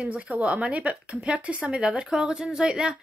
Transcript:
Seems like a lot of money, but compared to some of the other collagens out there,